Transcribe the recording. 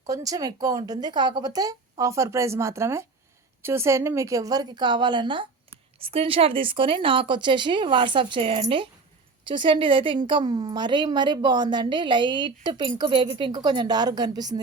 కొంచెం ఎక్కువ ఉంటుంది. కాకపోతే ఆఫర్ ప్రైస్ మాత్రమే. చూసేయండి. మీకు ఎవరికి కావాలన్నా స్క్రీన్ షాట్ తీసుకొని నాకు వచ్చేసి వాట్సాప్ చేయండి. చూసేయండి, ఇదైతే ఇంకా మరీ మరీ బాగుందండి. Light pink, baby pink కొంచెం డార్క్ కనిపిస్తుంది.